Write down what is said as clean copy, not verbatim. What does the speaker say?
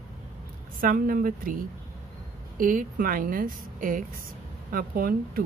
Sum number 3, 8 minus x upon 2.